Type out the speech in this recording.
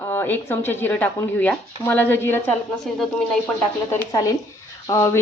1 चमचा जिरं टाकून घेऊया. तुम्हाला जर जिरं चालत नसेल तर तुम्ही नाही पण टाकलं तरी चालेल.